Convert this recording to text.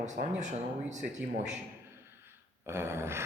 Православні вшановують святі мощі?